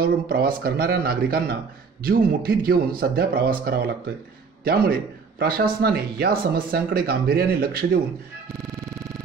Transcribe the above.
प्रवास करणाऱ्या नागरिकांना जीव मुठीत घेऊन सध्या प्रवास करावा लागतोय. त्यामुळे प्रशासनाने या समस्यांकडे गांभीर्याने लक्ष देऊन.